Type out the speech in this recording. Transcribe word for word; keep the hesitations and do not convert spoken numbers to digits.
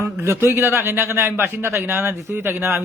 যতই কিতা থাকি না কেন, আমি বাসিন্দা থাকি না কেন, যতই থাকি না আমি।